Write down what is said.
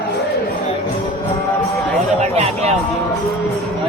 आम्ही आहोत.